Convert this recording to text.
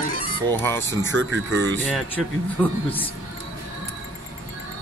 Full House and Trippy Poos. Yeah, Trippy Poos.